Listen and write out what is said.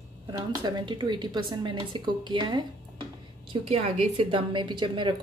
Around 70 to 80% मैंने इसे cook किया है, क्योंकि आगे इसे दम में भी जब मैं रखूँ।